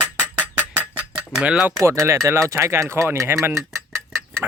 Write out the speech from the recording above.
เหมือนเรากดนั่นแหละ แต่เราใช้การเคาะนี่ให้มัน